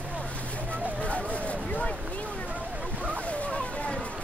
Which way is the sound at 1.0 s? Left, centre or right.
Left.